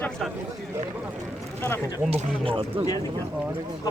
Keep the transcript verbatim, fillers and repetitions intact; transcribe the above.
on dokuz yirmi altı.